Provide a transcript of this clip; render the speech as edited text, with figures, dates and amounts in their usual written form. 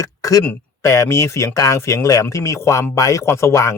ขึ้น แต่มีเสียงกลางเสียงแหลมที่มีความ bright ความสว่าง